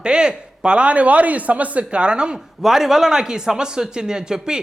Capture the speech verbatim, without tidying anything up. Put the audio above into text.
అంటే పలాని వారు ఈ సమస్యకు కారణం, వారి వల్ల నాకు ఈ సమస్య వచ్చింది అని చెప్పి.